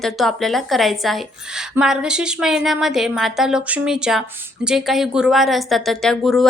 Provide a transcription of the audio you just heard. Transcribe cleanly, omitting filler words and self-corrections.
तर तो आपल्याला करायचा आहे. मार्गशीर्ष महिन्यामध्ये माता लक्ष्मीच्या जे काही गुरुवार असतात तर त्या गुरुवार.